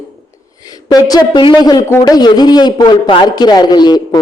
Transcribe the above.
பெற்ற பிள்ளைகள் கூட எதிரியைப் போல் பார்க்கிறார்களே.